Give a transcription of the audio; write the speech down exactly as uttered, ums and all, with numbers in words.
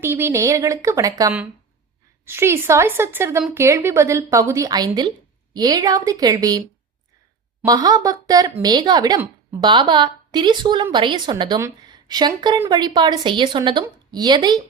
TV நேயர்களுக்கு வணக்கம். ஸ்ரீ சாய் சத்சரிதம் கேள்வி பதில் பகுதி ஐந்தில் ஏழாவது கேள்வி. மகாபக்தர் மேகாவிடம் பாபா திரிசூலம் வரைய சொன்னதும் சங்கரன் வழிபாடு செய்ய சொன்னதும் எதை?